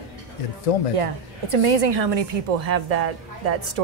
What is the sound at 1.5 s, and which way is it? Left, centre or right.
A woman's voice, right.